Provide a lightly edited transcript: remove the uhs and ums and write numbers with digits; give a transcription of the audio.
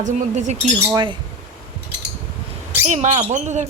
মাঝে মধ্যে যে কি হয়। এই মা, বন্ধুদের।